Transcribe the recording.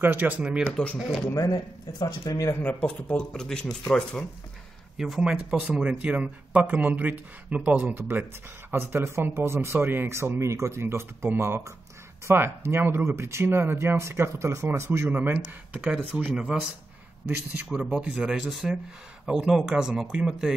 Кажа, че аз се намира точно тук до мене, е това, че преминах на по-различни устройства. И в момента по-съм ориентиран пак към Android, но ползвам таблет. А за телефон ползвам Sony Ericsson Mini, който е доста по-малък. Това е, няма друга причина. Надявам се, както телефон е служил на мен, така и да служи на вас. Вижте, всичко работи, зарежда се. Отново казвам, ако имате